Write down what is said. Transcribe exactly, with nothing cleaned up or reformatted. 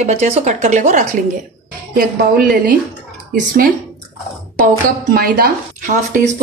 बचे so cut कर ले को रख लेंगे। एक बाउल ले ली, इसमें पाव कप मैदा, हाफ टी स्पून।